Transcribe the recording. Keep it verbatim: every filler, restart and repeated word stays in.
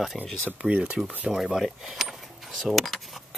Nothing, it's just a breather tube. Don't worry about it. So.